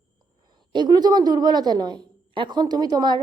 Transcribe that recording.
এগুলো তোমার দুর্বলতা নয়। এখন তুমি তোমার।